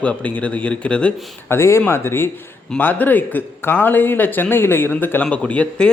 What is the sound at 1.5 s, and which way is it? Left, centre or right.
A man's voice, left.